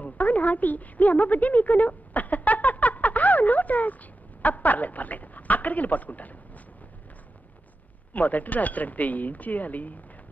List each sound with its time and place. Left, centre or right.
0.0 s a sound: left
4.4 s a woman's voice: left
8.1 s speech: left